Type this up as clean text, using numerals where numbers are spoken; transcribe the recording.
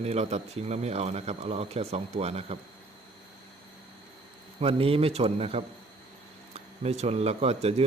นี้เราตัดทิ้งแล้วไม่เอานะครับเราเอาแค่2ตัวนะครับ วันนี้ไม่ชนนะครับ ไม่ชนแล้วก็จะยึด